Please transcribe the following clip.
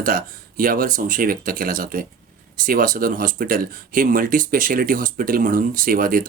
यावर संशय व्यक्त केला जातोय. सेवा सदन हॉस्पिटल हे multi speciality hospital म्हणून सेवा देत.